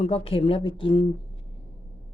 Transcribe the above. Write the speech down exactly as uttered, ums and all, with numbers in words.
มันก็เค็มแล้วไปกิน